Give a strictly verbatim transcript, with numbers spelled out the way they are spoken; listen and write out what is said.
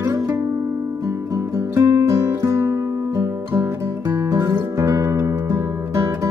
(no speech)